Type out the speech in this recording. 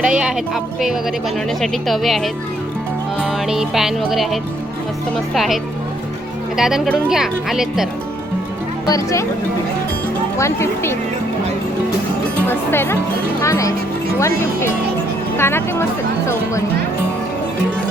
कढई आहेत, आप्पे वगैरे बनवण्यासाठी तवे आहेत आणि पॅन वगैरे आहेत. मस्त मस्त आहेत. दादांकडून घ्या आलेत तर. वरचे 150. मस्त आहे ना, छान आहे. 150. कानातले मस्त आहेत, चौकोनी.